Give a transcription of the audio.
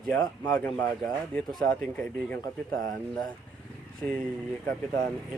Magang-maga dito sa ating kaibigang kapitan, si Kapitan.